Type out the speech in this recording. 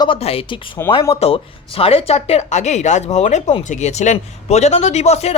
বন্দ্যোপাধ্যায় ঠিক সময় মতো 4:30-এর আগেই রাজভবনে পৌঁছে গিয়েছিলেন। প্রজাতন্ত্র দিবসের।